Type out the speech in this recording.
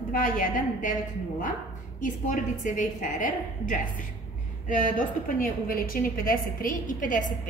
2190 iz porodice Wayfarer, Jeffrey. Dostupan je u veličini 53 i 55.